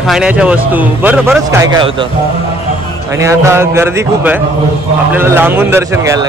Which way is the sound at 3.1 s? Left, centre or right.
Centre.